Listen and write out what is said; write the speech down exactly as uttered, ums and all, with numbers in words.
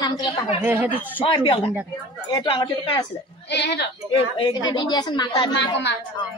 নামটোকে পাহৰি। সেইটো। ঐ প্ৰিয়ংকা, এইটো আঙুঠিটো কাৰ আছিলে? এই দি দিয়াচোন মাক মাক মাক।